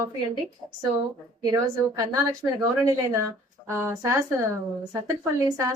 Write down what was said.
Coffee అండి. So ఈరోజు కన్నా లక్ష్మి గౌరవనీయులైన సత్తెనపల్లి.